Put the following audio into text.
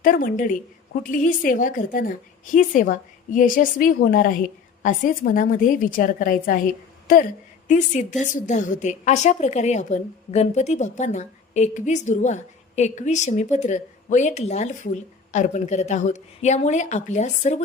तर मंडळी, कुठलीही सेवा करताना ही सेवा यशस्वी होणार आहे असेच मनामध्ये विचार करायचा आहे, तर ती सिद्ध सुद्धा होते. अशा प्रकारे आपण गणपती बाप्पांना 21 दुर्वा, 21 शमीपत्र व एक लाल फूल अर्पण करत आहोत. यामुळे आपल्या सर्व